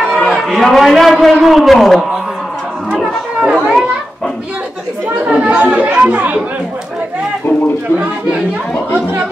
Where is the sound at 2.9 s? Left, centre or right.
Centre.